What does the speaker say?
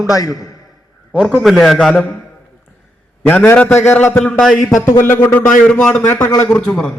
ഉണ്ടായിരുന്നു. ഓർക്കുന്നില്ലേ ആ കാലം? ഞാൻ നേരത്തെ കേരളത്തിലുണ്ടായ ഈ 10 കൊല്ലം കൊണ്ടുണ്ടായ ഒരുപാട് നേട്ടങ്ങളെ കുറിച്ച് പറഞ്ഞു.